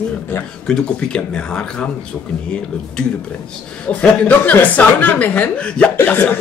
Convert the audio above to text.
Ja. Je kunt ook op weekend met haar gaan, dat is ook een hele dure prijs. Of je kunt ook naar de sauna met hem. Ja.